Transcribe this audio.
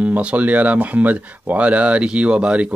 صل على محمد وعلى آله وبارك.